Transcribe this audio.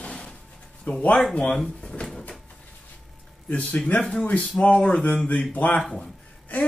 The white one is significantly smaller than the black one.